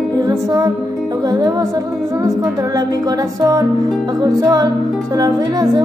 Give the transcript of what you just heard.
Mi razón, lo que debo hacer es controlar mi corazón. Bajo el sol, son las ruinas de